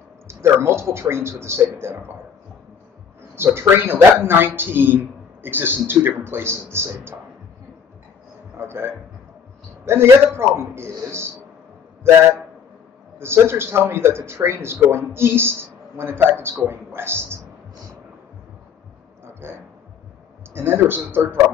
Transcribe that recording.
There are multiple trains with the same identifier. So train 1119 exists in two different places at the same time. Okay? Then the other problem is that the sensors tell me that the train is going east when in fact it's going west. Okay? And then there's a third problem.